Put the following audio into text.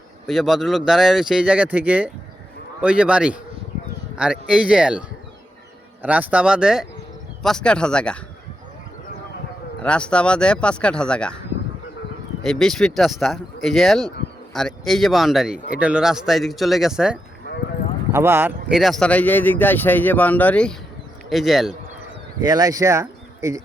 ওই যে ভদ্রলোক দাঁড়ায় রয়েছে এই জায়গা থেকে ওই যে বাড়ি, আর এই যে এল রাস্তা বাদে 5 কাঠা জায়গা, রাস্তা বাদে 5 কাঠা জায়গা, এই 20 ফিট রাস্তা, এই যে এল আর এই যে বাউন্ডারি, এটা হলো রাস্তা, এদিকে চলে গেছে। আবার এই রাস্তাটা এই যে এই দিক দিয়ে আইসা, এই যে বাউন্ডারি, এই যে এল, এল আইসা এই।